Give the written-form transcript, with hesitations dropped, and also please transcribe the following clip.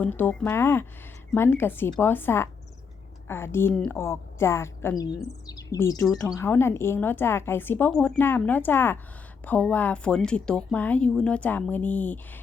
นตกมา มันก็สิบ่สะ ดินออกจากบีทรูทของเรานั่นเองเนาะจ้าไก่สิบ่รดน้ำเนาะจ้าเพราะว่าฝนสิตกมาอยู่เนาะจ้ามื้อนี้